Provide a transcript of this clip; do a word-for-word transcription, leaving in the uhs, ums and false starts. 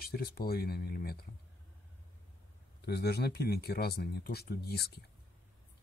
Четыре с половиной миллиметра. То есть даже напильники разные, не то что диски.